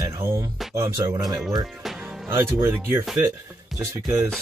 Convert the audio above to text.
At home, oh, I'm sorry, when I'm at work, I like to wear the Gear Fit just because.